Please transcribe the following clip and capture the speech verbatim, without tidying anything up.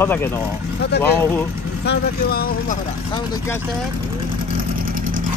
佐竹のワンオフ。佐竹ワンオフマフラー。サウンド聞かして。